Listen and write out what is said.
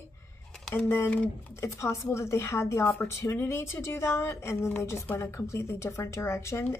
And then it's possible that they had the opportunity to do that, and then they just went a completely different direction.